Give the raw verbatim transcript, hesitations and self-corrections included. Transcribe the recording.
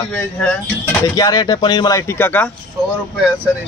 Veg है। ये क्या रेट है पनीर मलाई टिक्का का? सौ रुपये है सर।